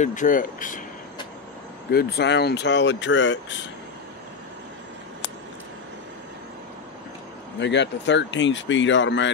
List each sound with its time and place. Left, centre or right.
0.0 s speech: left
1.9 s speech: left
7.6 s speech: left